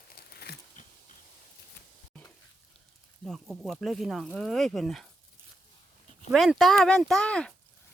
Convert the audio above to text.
ดอกอวบๆเลยพี่น้องเอ้ยเพิ่นน่ะ แว่นตาแว่นตา